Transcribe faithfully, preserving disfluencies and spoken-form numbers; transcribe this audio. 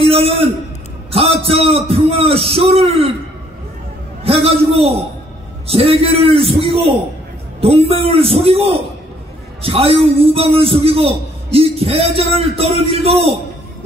이라는 가짜 평화 쇼를 해가지고 세계를 속이고 동맹을 속이고 자유우방을 속이고 이 계절을 떠는 일도.